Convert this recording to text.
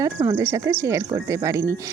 তোমাদের সাথে শেয়ার করতে পারিনি।